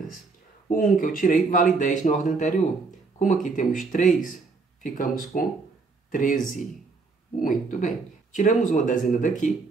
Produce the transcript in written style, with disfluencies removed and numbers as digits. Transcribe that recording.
O 1 que eu tirei vale 10 na ordem anterior. Como aqui temos 3, ficamos com 13. Muito bem. Tiramos uma dezena daqui.